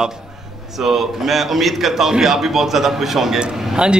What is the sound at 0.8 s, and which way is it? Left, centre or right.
A man's voice, centre.